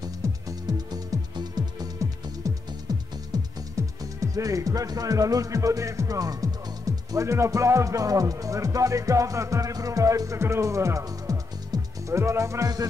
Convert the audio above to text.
Sì, questo era l'ultimo disco. Voglio un applauso per Tony Cosa, Tony Bruno, Ex Groove. Per Roland Brente.